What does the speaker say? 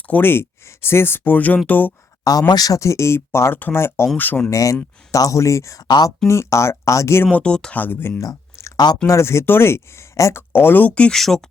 করে শেষ পর্যন্ত আমার সাথে এই প্রার্থনায় অংশ নেন, তাহলে আপনি আর আগের মতো থাকবেন না। আপনার ভেতরে এক অলৌকিক শক্তি।